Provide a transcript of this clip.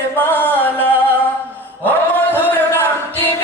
মালা। ও মধুর নামটি।